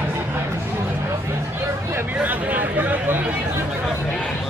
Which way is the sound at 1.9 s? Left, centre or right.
Right.